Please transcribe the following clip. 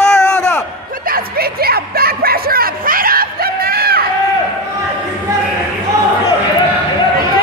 Put those feet down. Back pressure up. Head off the mat.